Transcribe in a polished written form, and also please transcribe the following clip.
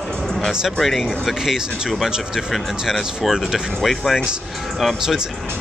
Separating the case into a bunch of different antennas for the different wavelengths. So it's